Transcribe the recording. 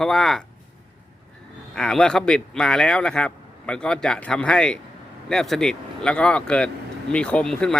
ราะว่า เมื่อเขาบิดมาแล้วนะครับ มันก็จะทำให้ แนบสนิทแล้วก็เกิดมีคมขึ้นมา